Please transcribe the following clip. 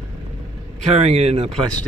Carrying it in a plastic